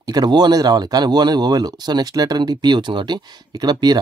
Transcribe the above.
ఇక్కడ ఓ అనేది రావాలి, కానీ ఓ అనేది vowel. So next letter ఏంటి? పి వచ్చింది కాబట్టి ఇక్కడ పి.